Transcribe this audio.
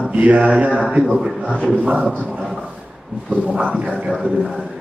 Biaya nanti pemerintah terima sebenarnya untuk mematikan PLTU yang ada.